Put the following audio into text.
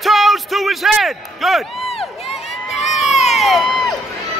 Toes to his head. Good.